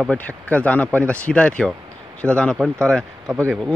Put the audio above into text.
ठ्याक्क जान पर्ने त सिधै थियो, सिधा जानु पर्ने, तर तपाईँको।